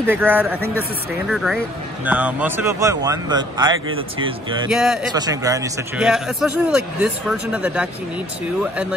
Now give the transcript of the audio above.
Big Red, I think this is standard, right? No, most people play one, but I agree the two is good. Yeah, especially in grindy situations. Yeah, especially with like this version of the deck you need two, and